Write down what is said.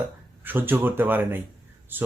সহ্য করতে পারে নাই। সো